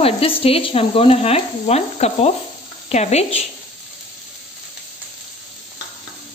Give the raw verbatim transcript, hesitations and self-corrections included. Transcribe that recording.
At this stage, I'm going to add one cup of cabbage.